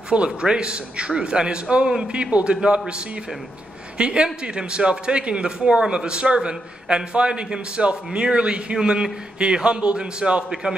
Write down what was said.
full of grace and truth, and his own people did not receive him. He emptied himself, taking the form of a servant, and finding himself merely human, he humbled himself, becoming